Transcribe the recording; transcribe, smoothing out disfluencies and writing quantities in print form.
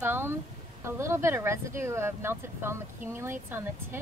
Foam, a little bit of residue of melted foam accumulates on the tip.